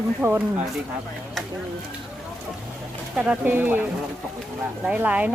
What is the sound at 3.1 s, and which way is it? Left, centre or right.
Speech, centre.